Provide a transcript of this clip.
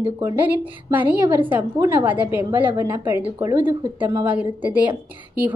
ಎಂದುಕೊಂಡರೆ ಮನೆಯವರ ಸಂಪೂರ್ಣವಾದ ಬೆಂಬಲವನ್ನು ಪಡೆದುಕೊಳ್ಳುವುದು ಉತ್ತಮವಾಗಿರುತ್ತದೆ. ಈ.